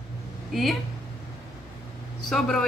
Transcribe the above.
E sobrou.